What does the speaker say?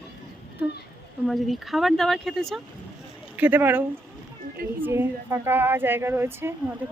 তো তোমরা যদি খাবার দাবার খেতে চাও খেতে পারো। এই যে ফাঁকা জায়গা রয়েছে।